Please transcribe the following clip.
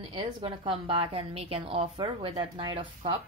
Is going to come back and make an offer with that Knight of Cups.